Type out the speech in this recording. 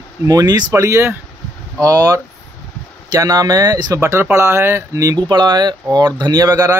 मोनीस पड़ी है और क्या नाम है इसमें, बटर पड़ा है, नींबू पड़ा है और धनिया वगैरह।